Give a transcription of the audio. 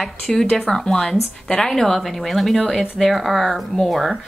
Two different ones that I know of anyway. Let me know if there are more.